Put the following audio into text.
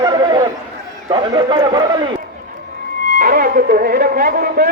দর্শক ভাইরা করতালি। আরো আছে তো, এটা খ গ্রুপে।